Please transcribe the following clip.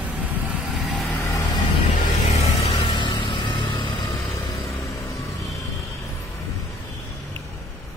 (no speech)